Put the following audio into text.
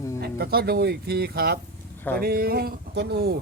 แต่ก็ดูอีกทีครับ ครับ ตอนนี้กวนอู